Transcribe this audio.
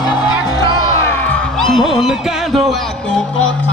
মন কেন এত কথা।